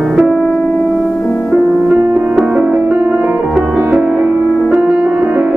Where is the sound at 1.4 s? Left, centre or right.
Centre.